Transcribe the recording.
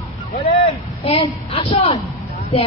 And action!